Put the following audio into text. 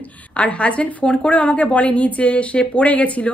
আর husband phone করেও আমাকে বলেনি যে সে পড়ে গেছিল।